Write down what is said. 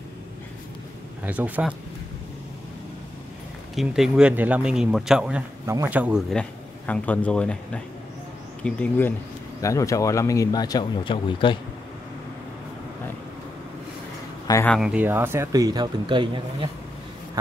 Hải dâu Pháp. Kim Tây Nguyên thì 50.000 một chậu nhá, đóng vào chậu gửi đây, hàng thuần rồi này, đây. Kim Tây Nguyên này, giá nhổ chậu là 50.000 ba chậu, nhổ chậu gửi cây. Đấy. Hải hằng thì nó sẽ tùy theo từng cây nhé các bác nhé.